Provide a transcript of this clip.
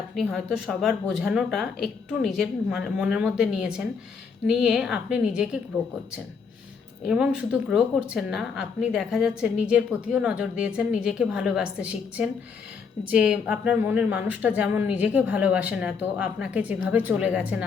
আপনি হয়তো সবার বোঝানোটা একটু নিজের মনের মধ্যে নিয়েছেন, নিয়ে আপনি নিজেকে গ্রো করছেন। এবং শুধু গ্রো করছেন না, আপনি দেখা যাচ্ছে নিজের প্রতিও নজর দিয়েছেন, নিজেকে ভালোবাসতে শিখছেন। যে আপনার মনের মানুষটা যেমন নিজেকে ভালোবাসেন এত, আপনাকে যেভাবে চলে গেছেন।